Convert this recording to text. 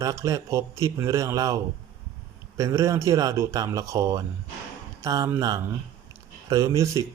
รักแรกพบที่เป็นเรื่องเล่า เป็นเรื่องที่เราดูตามละคร ตามหนัง หรือมิวสิก